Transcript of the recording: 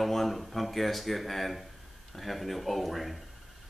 One pump gasket, and I have a new O-ring.